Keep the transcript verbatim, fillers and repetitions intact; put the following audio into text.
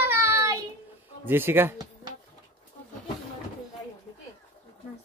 Jessica.